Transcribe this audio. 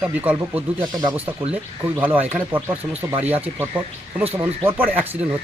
একটা বিকল্প পদ্ধতি একটা ব্যবস্থা করলে খুবই ভালো হয়। এখানে পরপর সমস্ত বাড়ি আছে, পরপর সমস্ত মানুষ, পরপর অ্যাক্সিডেন্ট হচ্ছে।